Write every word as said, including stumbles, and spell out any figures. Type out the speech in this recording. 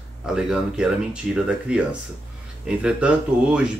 Alegando que era mentira da criança. Entretanto, hoje,